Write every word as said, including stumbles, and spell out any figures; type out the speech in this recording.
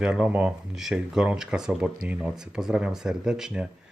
Wiadomo, dzisiaj gorączka sobotniej nocy. Pozdrawiam serdecznie.